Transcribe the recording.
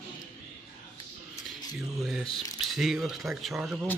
USB-C looks like chargeable.